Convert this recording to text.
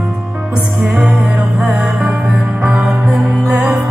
Was scared of having nothing left.